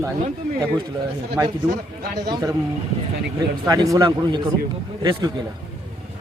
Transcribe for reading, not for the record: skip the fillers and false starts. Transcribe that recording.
आम्ही त्या गोष्टीला हे माहिती देऊन इतर स्थानिक मुलांकडून हे करून रेस्क्यू केलं.